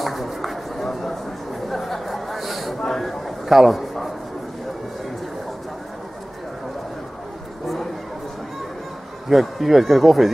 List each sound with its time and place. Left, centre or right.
0.0 s a sound: centre
7.6 s chatter: centre
9.3 s speech: centre